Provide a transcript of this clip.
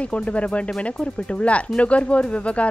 கொண்டு வர வேண்டும் என குறிப்பிட்டுள்ளார். நுகர்வோர் விவகார